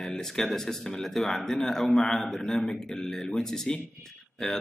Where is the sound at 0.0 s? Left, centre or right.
Centre.